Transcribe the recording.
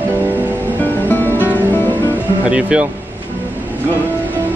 How do you feel? Good.